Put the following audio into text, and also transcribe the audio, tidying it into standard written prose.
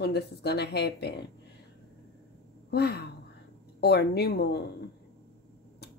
When this is going to happen. Wow. Or a new moon.